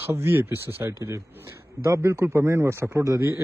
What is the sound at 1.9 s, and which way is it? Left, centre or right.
Speech, right.